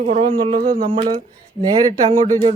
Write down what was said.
കുറവെന്നുള്ളത് നമ്മൾ നേരിട്ട് അങ്ങോട്ടും ഇങ്ങോട്ടും.